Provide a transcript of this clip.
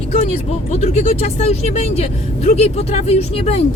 I koniec, bo drugiego ciasta już nie będzie, drugiej potrawy już nie będzie.